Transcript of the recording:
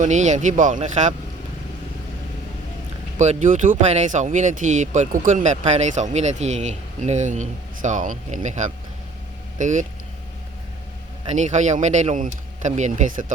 ตัวนี้อย่างที่บอกนะครับ เปิด YouTube ภายใน 2 วินาที เปิด Google Map ภายใน 2 วินาที 1 2 เห็นไหมครับ ตืด อันนี้เขายังไม่ได้ลงทะเบียน Play Store.